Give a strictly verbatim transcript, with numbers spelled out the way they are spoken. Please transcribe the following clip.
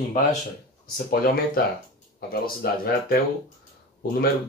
Embaixo, você pode aumentar a velocidade, vai até o, o número.